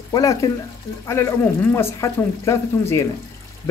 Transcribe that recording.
ولكن على العموم هم صحتهم ثلاثتهم زينة.